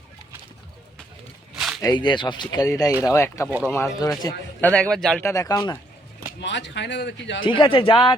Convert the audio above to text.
এই যে সব শিকারীরা, এরাও একটা বড় মাছ ধরেছে। দাদা, একবার জালটা দেখাও না। মাছ খায় না দাদা, কি জাল? ঠিক আছে, যা।